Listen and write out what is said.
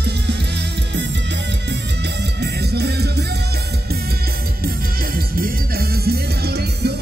Eso, frío, eso, frío. Que se sienta bonito.